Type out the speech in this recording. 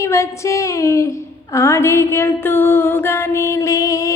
వచ్చే ఆడికెళ్తూ గానిలే.